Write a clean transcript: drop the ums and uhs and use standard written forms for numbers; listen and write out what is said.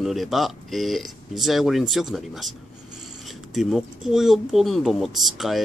塗れば、水や汚れに強くなります。で、木工用ボンドも使え